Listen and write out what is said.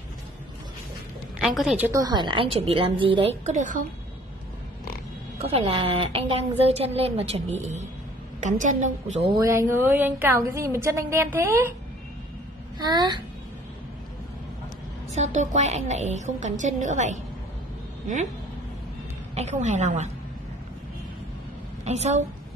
Anh có thể cho tôi hỏi là anh chuẩn bị làm gì đấy, có được không? Có phải là anh đang giơ chân lên và chuẩn bị cắn chân không? Rồi anh ơi, anh cào cái gì mà chân anh đen thế? Hả? Sao tôi quay anh lại không cắn chân nữa vậy? Ừ? Anh không hài lòng à? Anh sâu?